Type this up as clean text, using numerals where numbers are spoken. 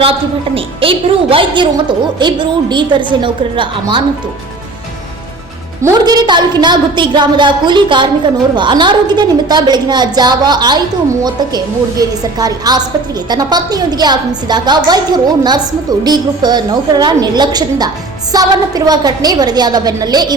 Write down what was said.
ಪ್ರತಿಭಟನೆ. ಇಬ್ಬರು ವೈದ್ಯರು ಮತ್ತು ಇಬ್ಬರು ಡಿ ದರ್ಜೆ ನೌಕರರ ಅಮಾನತು. ಮೂಡಿಗೆರೆ ತಾಲೂಕಿನ ಗುತ್ತಿ ಗ್ರಾಮದ ಕೂಲಿ ಕಾರ್ಮಿಕನೋರ್ವ ಅನಾರೋಗ್ಯದ ನಿಮಿತ್ತ ಬೆಳಗಿನ ಜಾವ 5:30ಕ್ಕೆ ಮೂಡಿಗೆರೆ ಸರ್ಕಾರಿ ಆಸ್ಪತ್ರೆಗೆ ತನ್ನ ಪತ್ನಿಯೊಂದಿಗೆ ಆಗಮಿಸಿದಾಗ ವೈದ್ಯರು, ನರ್ಸ್ ಮತ್ತು ಡಿ ಗ್ರೂಪ್ ನೌಕರರ ನಿರ್ಲಕ್ಷ್ಯದಿಂದ ಸಾವನ್ನಪ್ಪಿರುವ ಘಟನೆ ವರದಿಯಾದ ಬೆನ್ನಲ್ಲೇ.